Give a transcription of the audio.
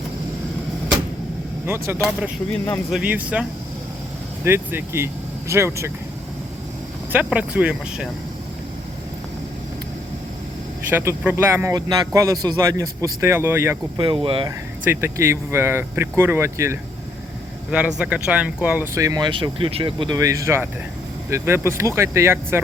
Ну, це добре, що він нам завівся. Дивіться, який живчик. Це працює машина. Ще тут проблема одна, колесо заднє спустило, я купив цей такий прикурюватель. Зараз закачаємо колесо і може ще включу, як буду виїжджати. Ви послухайте, як це.